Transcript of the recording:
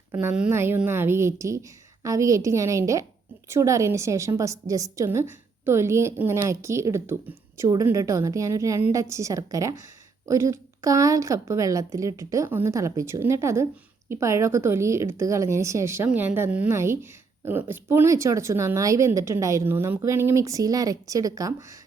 അപ്പം നന്നായി ഒന്ന് ആവി കയറ്റി ഞാൻ അതിന്റെ ചൂടാറിയതിന് ശേഷം ജസ്റ്റ് ഒന്ന് തൊലി ഇങ്ങനെ ആക്കി എടുത്തു. ചൂടുണ്ട് കേട്ടോ. എന്നിട്ട് ഞാനൊരു 2 അച്ച് ശർക്കര ഒരു 1/4 കപ്പ് വെള്ളത്തിലിട്ടിട്ട് ഒന്ന് തിളപ്പിച്ചു. എന്നിട്ടത് ഈ പഴമൊക്കെ തൊലി എടുത്ത് കളഞ്ഞതിന് ശേഷം ഞാൻ നന്നായി സ്പൂൺ വെച്ച് ഉടച്ചു. നന്നായി വെന്തിട്ടുണ്ടായിരുന്നു. നമുക്ക് വേണമെങ്കിൽ മിക്സിയിൽ അരച്ചെടുക്കാം.